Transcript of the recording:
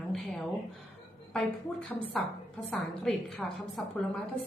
งแถว ไปพูดคำศัพท์ภาษาอังกฤษค่ะคำศัพท์ผลไม้ภาษา